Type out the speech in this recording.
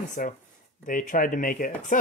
So they tried to make it accessible.